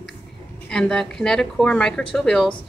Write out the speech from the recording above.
And the kinetochore microtubules